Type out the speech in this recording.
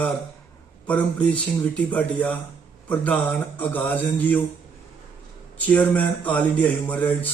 Parampreet Singh Vitti Bhatia, Pradhan Aagaaz NGO, chairman All India Human Rights.